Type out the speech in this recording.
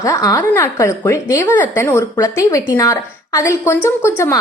6 நாட்களுக்குள் தேவதத்தன் ஒரு குளத்தை வெட்டினார். அதில் கொஞ்சம் கொஞ்சமாக